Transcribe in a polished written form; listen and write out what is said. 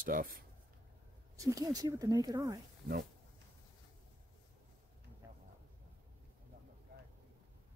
Stuff. So you can't see with the naked eye. Nope.